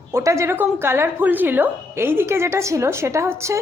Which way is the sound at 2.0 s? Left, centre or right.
Right.